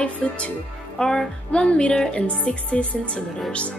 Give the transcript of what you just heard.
5'2" or 1 meter and 60 centimeters.